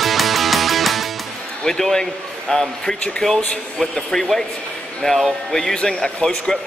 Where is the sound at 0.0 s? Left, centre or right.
Centre.